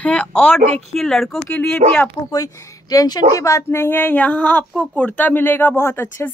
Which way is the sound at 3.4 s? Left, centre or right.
Left.